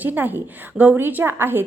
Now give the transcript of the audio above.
नाही. गौरी ज्या आहेत.